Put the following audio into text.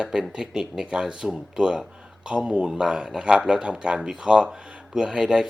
เป็นเทคนิคในการสุ่มตัวข้อมูลมานะครับ แล้วทำการวิเคราะห์เพื่อให้ได้